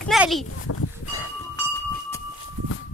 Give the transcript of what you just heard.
Nelly.